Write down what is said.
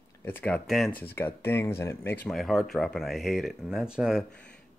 It's got dents, it's got dings, and it makes my heart drop, and I hate it. And that's a